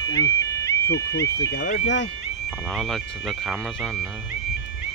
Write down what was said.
So close together, Jay. I know, like the cameras on now.